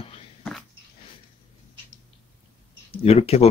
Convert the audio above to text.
이렇게.